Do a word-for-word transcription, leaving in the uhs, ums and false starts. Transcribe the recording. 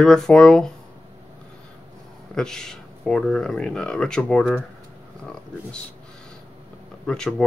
Regular foil, edge border, I mean uh, retro border, oh goodness, retro border.